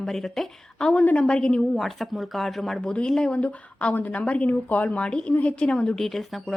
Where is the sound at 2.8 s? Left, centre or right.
Centre.